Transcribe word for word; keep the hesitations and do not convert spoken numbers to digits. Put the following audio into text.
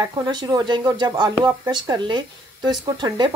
होना शुरू हो जाएंगे। और जब आलू आप क्रश कर लें तो इसको ठंडे।